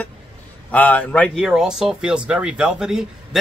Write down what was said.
And right here also feels very velvety.